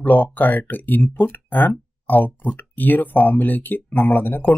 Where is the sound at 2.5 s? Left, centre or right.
Left.